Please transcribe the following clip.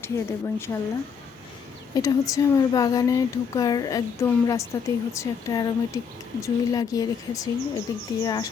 পাঠিয়ে দেবো ইনশাল্লাহ। এটা হচ্ছে আমার বাগানে ঢোকার একদম রাস্তাতেই হচ্ছে একটা অ্যারোমেটিক জুঁই লাগিয়ে রেখেছি। এদিক দিয়ে।